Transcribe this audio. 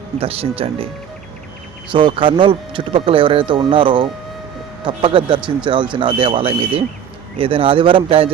దర్శించండి. సో కర్నూలు చుట్టుపక్కల ఎవరైతే ఉన్నారో తప్పక దర్శించాల్సిన దేవాలయం ఇది. ఏదైనా ఆదివారం ప్లాన్.